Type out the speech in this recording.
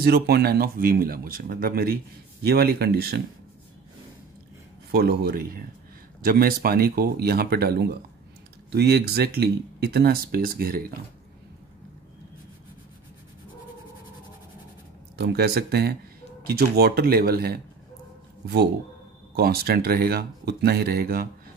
0.9 of V मिला मुझे, मतलब मेरी ये वाली कंडीशन फॉलो हो रही है। जब मैं इस पानी को यहाँ पे डालूंगा तो ये एग्जैक्टली इतना स्पेस घेरेगा। तो हम कह सकते हैं कि जो वाटर लेवल है वो कांस्टेंट रहेगा, उतना ही रहेगा।